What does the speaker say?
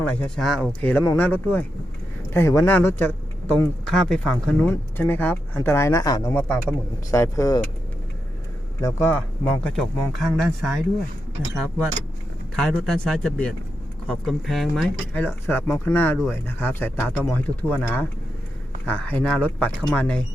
ไหลช้าๆโอเค แล้วมองหน้ารถด้วย ถ้าเห็นว่าหน้ารถจะตรงข้ามไปฝั่งขนุนใช่ไหมครับ อันตรายนะน้องมะปรางก็หมุนซ้ายเพิ่ม แล้วก็มองกระจกมองข้างด้านซ้ายด้วยนะครับ ว่า ท้ายรถด้านซ้ายจะเบียดขอบกำแพงไหมให้เราสลับมองข้างหน้าด้วยนะครับ สายตาต้องมองให้ทั่วๆนะ ให้หน้ารถปัดเข้ามาใน